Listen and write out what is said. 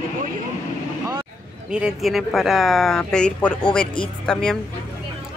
Miren, tienen para pedir por Uber Eats también.